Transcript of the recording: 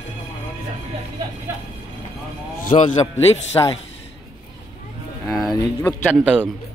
Joseph Lipside, những bức tranh tường.